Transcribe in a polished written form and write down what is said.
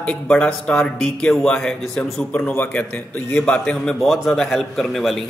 एक बड़ा star DK हुआ है जिसे हम सुपरनोवा कहते हैं। तो ये बातें हमें बहुत ज्यादा हेल्प करने वाली हैं।